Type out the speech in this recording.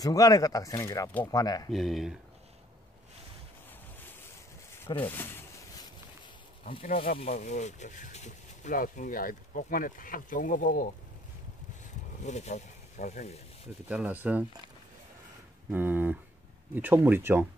중간에 딱 쓰는 기라, 복판에. 예, 예. 그래야 돼. 안피나가 막, 올라와 주는 게 아니고, 복판에 딱 좋은 거 보고, 그거도 잘 생겨요. 이렇게 잘라서, 이 촛물 있죠.